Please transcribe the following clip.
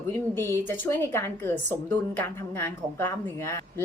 วิตามินดีจะช่วยในการเกิดสมดุลการทำงานของกล้ามเนื้อ